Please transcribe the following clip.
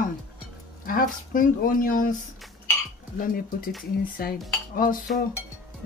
I have spring onions. Let me put it inside. Also,